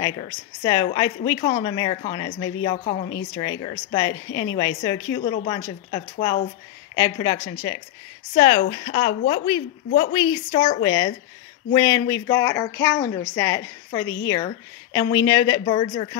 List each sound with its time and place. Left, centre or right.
0.0 s a woman's voice: centre